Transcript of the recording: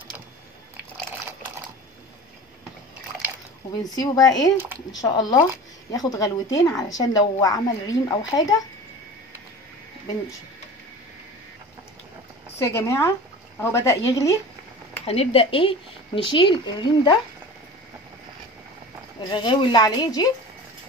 وبنسيبه بقى إيه ان شاء الله ياخد غلوتين، علشان لو عمل ريم أو حاجة. بصوا يا جماعة اهو بدأ يغلي. هنبدأ إيه نشيل الريم ده، الرغاوي اللي عليه دي.